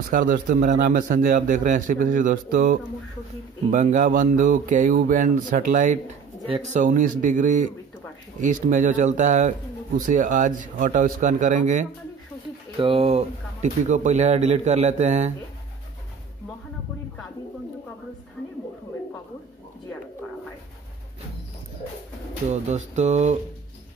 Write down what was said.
नमस्कार दोस्तों, मेरा नाम है संजय, आप देख रहे हैं STPC। दोस्तों, बंगाबंधु KU band satellite 119 degree east में जो चलता है उसे आज ऑटो स्कैन करेंगे। तो टीपी को पहले डिलीट कर लेते हैं। মহানগরীর কাদিরগঞ্জ কবরস্থানে মরহুমের কবর জিয়ারত করা হয়। तो दोस्तों,